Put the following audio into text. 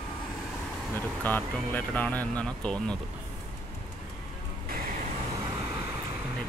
ഇതൊരു cartoon related ആണ് എന്നാണ് തോന്നുന്നത്. പിന്നെ.